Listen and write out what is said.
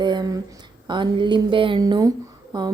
ಲಿಂಬೆಹಣ್ಣು.